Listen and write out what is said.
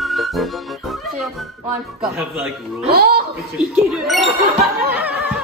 2, 1, go. Have like rules. いける。